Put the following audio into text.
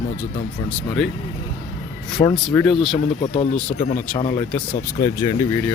చూద్దాం ఫ్రెండ్స్. మరి friends, video చూసే ముందు కొత్త వాళ్ళు చూస్తుంటే మన ఛానల్ అయితే సబ్స్క్రైబ్ చేయండి. వీడియో.